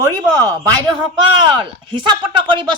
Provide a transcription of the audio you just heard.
কৰিব বাইদেউসকল, হিচাপ পত্ৰ কৰিব।